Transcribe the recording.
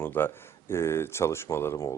Konuda çalışmalarım oldu.